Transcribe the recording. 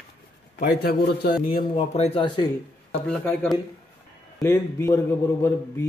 पायथागोरसचा नियम वापरायचा असेल, आपल्याला काय करायला? लेंथ बी वर्ग बरोबर बी.